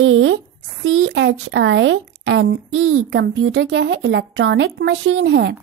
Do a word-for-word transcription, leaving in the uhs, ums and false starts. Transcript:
A C H I N E. Computer क्या है? Electronic machine है।